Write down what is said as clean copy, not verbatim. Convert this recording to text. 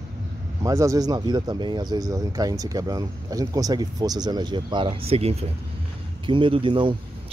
Mas às vezes na vida também, às vezes a gente caindo, se quebrando, a gente consegue forças e energia para seguir em frente. Que o medo de não